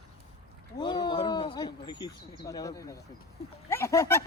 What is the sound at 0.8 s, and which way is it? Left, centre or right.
Speech, centre.